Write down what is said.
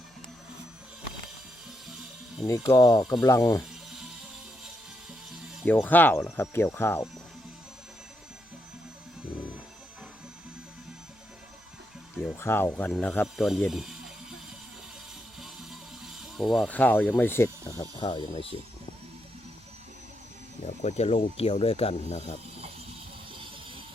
อันนี้ก็กำลัง เกี่ยวข้าวนะครับ เกี่ยวข้าว เกี่ยวข้าวกันนะครับ ตอนเย็น เพราะว่าข้าวยังไม่เสร็จนะครับ ข้าวยังไม่เสร็จ เดี๋ยวก็จะลงเกี่ยวด้วยกันนะครับ